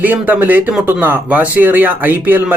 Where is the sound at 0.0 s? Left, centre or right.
Right.